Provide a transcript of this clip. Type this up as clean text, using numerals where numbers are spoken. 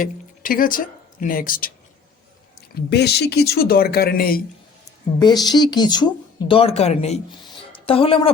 ঠিক আছে? নেক্সট, বেশি কিছু দরকার নেই। বেশি কিছু দরকার নেই। তাহলে আমরা